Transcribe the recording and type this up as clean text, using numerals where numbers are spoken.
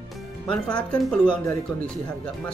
Manfaatkan peluang dari kondisi harga emas.